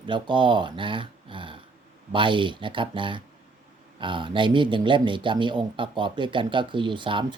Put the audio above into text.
แล้วก็นะ ใบนะครับนะ ในมีดหนึ่งเล่มเนี่ยจะมีองค์ประกอบด้วยกันก็คืออยู่3